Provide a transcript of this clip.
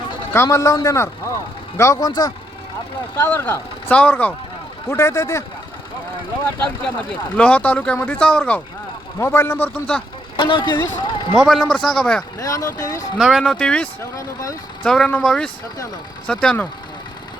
कामाला लावून देणार. हो. गाव कोणचं? आपलं सावरगाव. सावरगाव. कुठे येते ते? लोहा तालुक्यामध्ये येतं. लोहा तालुक्यामध्ये सावरगाव. मोबाईल नंबर तुमचा? 9923. मोबाईल नंबर सांगा भैया. 9923. 9923. 9422. 9422. 97. 97.